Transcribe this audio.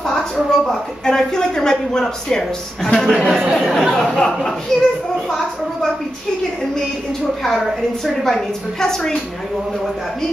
Fox or roebuck, and I feel like there might be one upstairs. The penis of a fox or roebuck be taken and made into a powder and inserted by means of a pessary. Now you all know what that means.